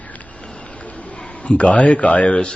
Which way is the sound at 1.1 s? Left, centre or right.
Left.